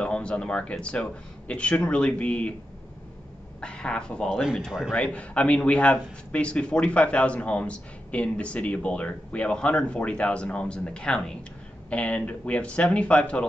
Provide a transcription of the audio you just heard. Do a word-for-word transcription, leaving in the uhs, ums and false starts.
The homes on the market. So it shouldn't really be half of all inventory, right? I mean, we have basically forty-five thousand homes in the city of Boulder. We have a hundred forty thousand homes in the county, and we have seventy-five total.